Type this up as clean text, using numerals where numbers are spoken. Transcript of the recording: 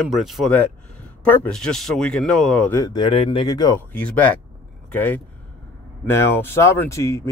Remembrance for that purpose, just so we can know, oh, there that nigga go. He's back. Okay. Now, sovereignty.